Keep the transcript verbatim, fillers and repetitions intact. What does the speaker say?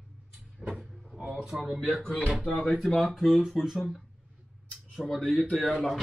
Og tager noget mere kød op. Der er rigtig meget kød i fryseren, så må det ikke det er langt.